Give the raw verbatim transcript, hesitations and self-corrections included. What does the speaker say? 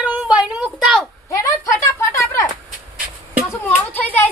હું બહેન મુકતા આવું. હેડો ફટાફટ, આપણે પાછું મોડું થઈ જાય.